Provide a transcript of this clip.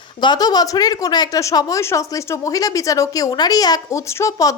গত বছরের কোনো একটা সময় সংশ্লিষ্ট মহিলা বিচারককে ওনারই এক উৎস পদ।